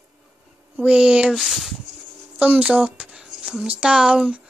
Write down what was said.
Wave, thumbs up, thumbs down.